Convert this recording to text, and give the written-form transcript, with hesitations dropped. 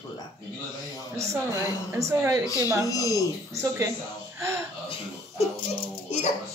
It's all right. It's all right. It came out. It's okay.